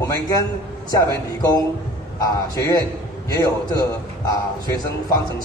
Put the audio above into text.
我们跟厦门理工学院也有这个学生方程。